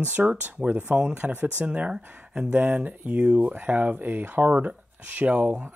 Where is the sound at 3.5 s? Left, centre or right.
Right.